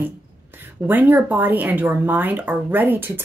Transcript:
When your body and your mind are ready to